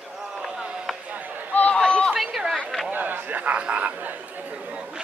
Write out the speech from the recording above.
Oh, your finger over it.